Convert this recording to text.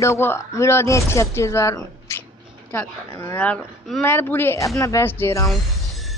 Video नहीं अच्छी लगती है तो यार क्या करें यार, मैं पूरी अपना बेस्ट दे रहा हूँ।